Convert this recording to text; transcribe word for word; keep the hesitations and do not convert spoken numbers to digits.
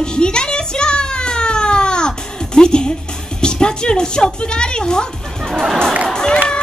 左後ろ見て、ピカチュウのショップがあるよ。